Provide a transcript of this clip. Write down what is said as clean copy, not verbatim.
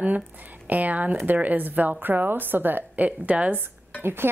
And there is Velcro so that it does, you can't.